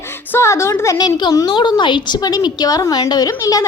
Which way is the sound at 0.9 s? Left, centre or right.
Left.